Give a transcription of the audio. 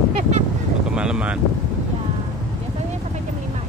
Oh, kemalaman. Ya, biasanya sampai jam 5.